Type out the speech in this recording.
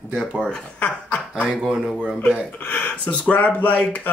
That part. I ain't going nowhere. I'm back. Subscribe, like,